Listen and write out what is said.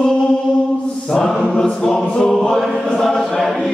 Sanders kommt so heute, das.